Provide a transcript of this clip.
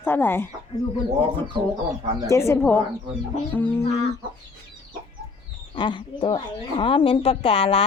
เท่าไหร่ อายุเพิ่น บ่ มันเข้าความฝันแล้ว 76 เพิ่น อ่ะ ตัว อ๋อ เหม็นปากกาหลาน